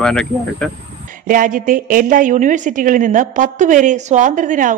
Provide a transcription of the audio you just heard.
ആയിട്ട്. രാജ്യത്തെ എല്ലാ യൂണിവേഴ്സിറ്റികളിൽ നിന്ന് 10 പേരെ സ്വാതന്ത്ര്യദിന.